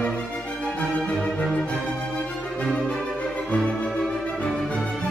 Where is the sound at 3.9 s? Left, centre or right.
Centre.